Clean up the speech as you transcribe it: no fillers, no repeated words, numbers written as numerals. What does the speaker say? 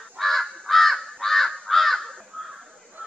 (no speech)